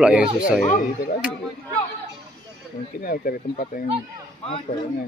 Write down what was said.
Yang susah ya. Itu tadi. Mungkin ya cari tempat yang apa ya.